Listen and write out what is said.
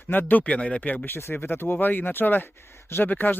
Na dupie najlepiej, jakbyście sobie wytatuowali i na czole, żeby każdy